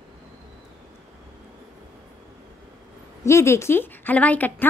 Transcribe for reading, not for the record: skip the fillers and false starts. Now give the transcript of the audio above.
ये देखिए हलवा इकट्ठा।